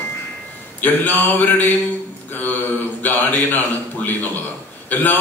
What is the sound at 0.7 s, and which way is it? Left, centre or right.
A man's voice, left.